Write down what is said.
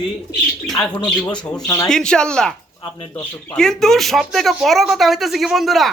এখনো দিব, সমস্যা নাই। ইনশাআল্লাহ। আপনার দর্শক পাবে। কিন্তু সব থেকে বড় কথা হইতেছে কি বন্ধুরা,